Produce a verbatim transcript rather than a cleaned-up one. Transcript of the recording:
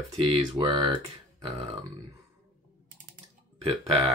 F Ts work, um, pip pack.